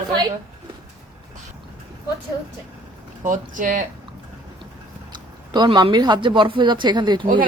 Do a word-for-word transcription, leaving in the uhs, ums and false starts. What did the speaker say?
হচ্ছে হচ্ছে। হচ্ছে। তোমার মাম্মির হাত যে বরফ হয়ে যাচ্ছে, এখান থেকে। ওখানে।